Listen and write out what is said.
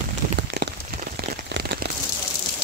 (no speech)